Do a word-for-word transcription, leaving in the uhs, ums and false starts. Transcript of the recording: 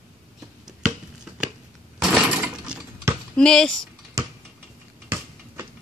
Miss.